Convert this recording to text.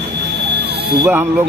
सुबह हम लोग।